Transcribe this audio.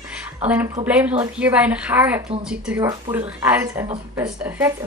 Alleen het probleem is dat ik hier weinig haar heb, dan ziet het er heel erg poederig uit en dat verpest het effect.